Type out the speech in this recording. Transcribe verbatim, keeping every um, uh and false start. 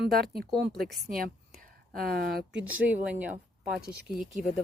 Стандартні комплексні підживлення пачечки, які видавали.